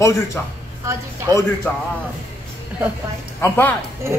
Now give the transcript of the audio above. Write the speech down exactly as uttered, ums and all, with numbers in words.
Hojicha. Hojicha. Hojicha. Kampai.